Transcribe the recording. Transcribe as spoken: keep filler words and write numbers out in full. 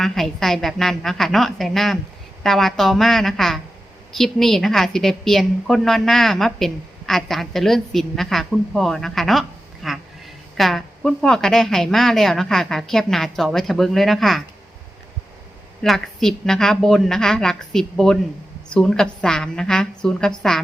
ให้ใส่แบบนั้นนะคะเนาะใส่น้ำแต่ว่าต่อมานะคะ คลิปนี้นะคะสิได้เปลี่ยนคนนอนหน้ามาเป็นอาจารย์เจริญศิลป์นะคะ คุณพ่อนะคะเนาะค่ะ ก็คุณพ่อก็ได้ให้มาแล้วนะคะค่ะแคปหน้าจอไว้ทะเบิงเลยนะคะ หลักสิบนะคะบนนะคะ หลักสิบบนศูนย์กับสามนะคะศูนย์กับสาม